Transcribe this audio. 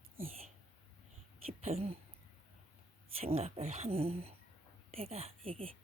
예, 깊은 생각을 하는 데가 이게.